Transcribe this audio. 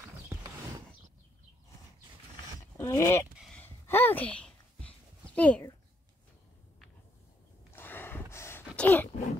Okay. There. Can't.